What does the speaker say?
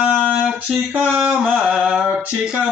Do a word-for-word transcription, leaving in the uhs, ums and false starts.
Kamakshi Kamakshi.